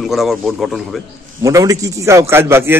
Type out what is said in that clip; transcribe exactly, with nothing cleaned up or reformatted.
করে আবার বোর্ড গঠন হবে। মোটামুটি কি কি কাজ বাকি?